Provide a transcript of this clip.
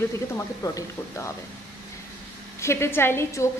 থেকে তোমাকে প্রোটেক্ট করতে হবে। খেতে চাইলেই চোখ।